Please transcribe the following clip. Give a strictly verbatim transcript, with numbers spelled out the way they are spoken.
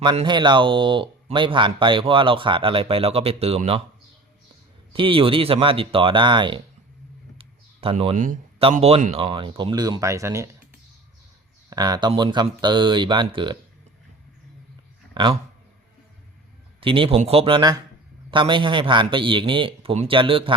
มันให้เราไม่ผ่านไปเพราะว่าเราขาดอะไรไปเราก็ไปเติมเนาะ ที่อยู่ที่สามารถติดต่อได้ ถนนตำบลอ๋อนี่ผมลืมไปซะนี้ อ่าตำบลคำเตยบ้านเกิด เอา ทีนี้ผมครบแล้วนะ ถ้าไม่ให้ผ่านไปอีกนี้ ผมจะเลือกทำ